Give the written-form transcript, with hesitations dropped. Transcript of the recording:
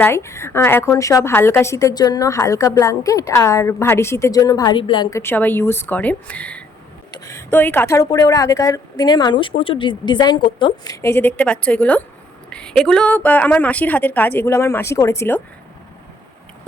তাই এখন সব হালকা শীতের জন্য হালকা ব্ল্যাঙ্কেট আর ভারী শীতের জন্য ভারী ব্ল্যাঙ্কেট সবাই ইউজ করে। তো এই কাঁথার উপরে ওরা আগেকার দিনের মানুষ প্রচুর ডিজাইন করতো। এই যে দেখতে পাচ্ছ এগুলো, এগুলো আমার মাসির হাতের কাজ, এগুলো আমার মাসি করেছিল।